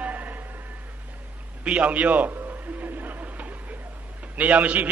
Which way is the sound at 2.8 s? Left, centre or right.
Right.